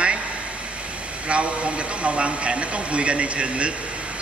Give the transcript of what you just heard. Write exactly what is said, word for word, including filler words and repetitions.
เราคงจะต้องมาวางแผนและต้องคุยกันในเชิงลึก